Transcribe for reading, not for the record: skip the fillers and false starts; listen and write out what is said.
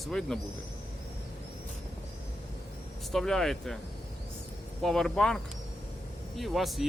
Видно буде. Вставляєте павербанк, і у вас є.